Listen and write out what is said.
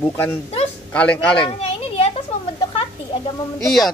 Bukan kaleng-kaleng. Merahnya ini di atas membentuk hati, agak membentuk. Iya.